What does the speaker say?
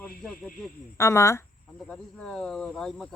ஆமாம். அந்த கடைசியில் ராய்மா.